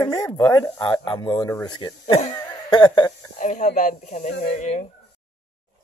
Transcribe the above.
Come here, bud. I'm willing to risk it. I mean, how bad can they hurt you?